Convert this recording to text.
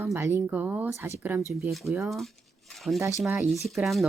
말린 거 40g 준비했고요. 건다시마 20g.